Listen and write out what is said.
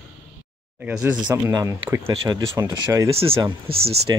Hey guys, this is something quick that I just wanted to show you. This is a standard.